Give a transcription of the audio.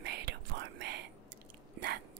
Made for men, not